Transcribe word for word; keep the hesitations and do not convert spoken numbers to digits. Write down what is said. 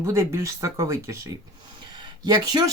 Буде більш соковитіший. Якщо ж